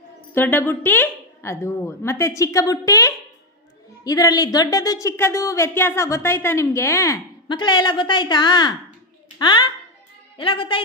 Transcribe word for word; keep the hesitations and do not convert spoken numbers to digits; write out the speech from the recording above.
ದೊಡ್ಡ ಬುಟ್ಟಿ ಅದು, ಮತ್ತು ಚಿಕ್ಕ ಬುಟ್ಟಿ. ಇದರಲ್ಲಿ ದೊಡ್ಡದು ಚಿಕ್ಕದು ವ್ಯತ್ಯಾಸ ಗೊತ್ತಾಯ್ತಾ ನಿಮಗೆ ಮಕ್ಕಳೇ? ಎಲ್ಲ ಗೊತ್ತಾಯ್ತಾ? ಹಾಂ, ಎಲ್ಲ ಗೊತ್ತಾಯ್ತಾ?